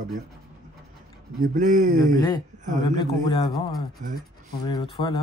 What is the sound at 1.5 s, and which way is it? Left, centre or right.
Speech, right.